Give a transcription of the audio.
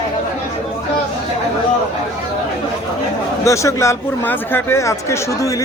দর্শক, লালপুর মাছঘাটে আজকে শুধু ইলিশ।